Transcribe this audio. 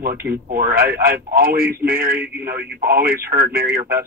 Looking for. I've always married, you know, you've always heard marry your best.